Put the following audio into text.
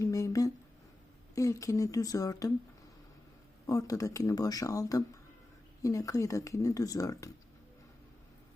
İlmeğimi ilkini düz ördüm. Ortadakini boş aldım. Yine kıyıdakini düz ördüm.